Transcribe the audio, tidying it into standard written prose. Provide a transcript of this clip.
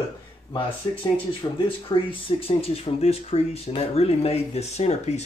My 6 inches from this crease, 6 inches from this crease, and that really made this centerpiece.